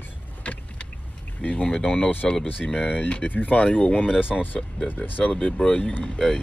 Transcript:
These women don't know celibacy, man. If you find you a woman that's celibate, bro, you, hey,